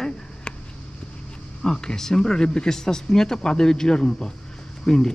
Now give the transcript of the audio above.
Ok, sembrerebbe che sta spugnetta qua deve girare un po'. Quindi.